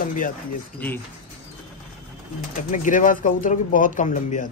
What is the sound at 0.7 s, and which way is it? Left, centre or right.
Speech, centre.